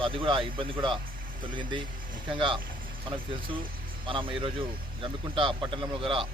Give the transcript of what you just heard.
అది కూడా ఇబ్బంది కూడా తొలగింది. ముఖ్యంగా మనకు తెలుసు, మనం ఈరోజు జమ్మికుంట పట్టణంలో గల